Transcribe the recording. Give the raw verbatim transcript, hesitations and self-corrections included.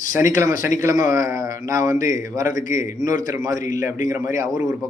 சனிக்கிழமை சனிக்கிழமை நான் வந்து வர்றதுக்கு இன்னொருத்தர் மாதிரி இல்லை அப்படிங்கிற மாதிரி அவர் ஒரு பக்கம்.